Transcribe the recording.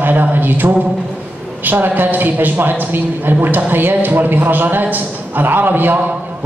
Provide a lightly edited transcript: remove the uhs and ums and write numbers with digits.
على اليوتيوب. شاركت في مجموعة من الملتقيات والمهرجانات العربية.